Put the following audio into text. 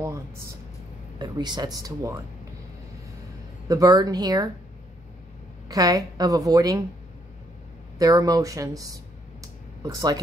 Wands. It resets to 1. The burden here, okay, of avoiding their emotions looks like